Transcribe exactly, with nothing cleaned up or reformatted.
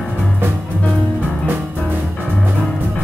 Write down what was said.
(no speech)